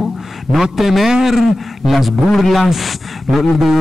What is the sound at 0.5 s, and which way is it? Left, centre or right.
A man's voice, centre.